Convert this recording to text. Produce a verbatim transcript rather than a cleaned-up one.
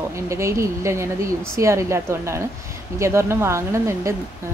എന്റെ കയ്യിലില്ല, ഞാനത് യൂസ് ചെയ്യാറില്ലാത്തതുകൊണ്ടാണ്. എനിക്കതൊരെണ്ണം വാങ്ങണമെന്നുണ്ട്.